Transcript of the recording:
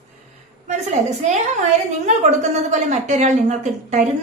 മനസ്സിലായല്ലോ? സ്നേഹമായാലും നിങ്ങൾ കൊടുക്കുന്നത് പോലെ മറ്റൊരാൾ നിങ്ങൾക്ക് തരുന്ന.